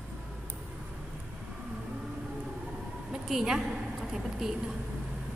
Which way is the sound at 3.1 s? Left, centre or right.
Centre.